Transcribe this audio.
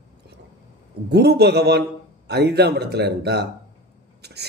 குரு பகவான் 5ஆம் இடத்துல இருந்தால்